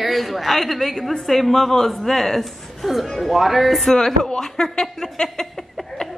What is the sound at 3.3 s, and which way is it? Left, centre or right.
Speech, centre.